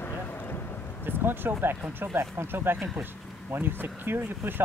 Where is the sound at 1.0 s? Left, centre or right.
Right.